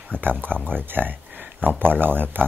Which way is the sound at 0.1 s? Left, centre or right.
Right.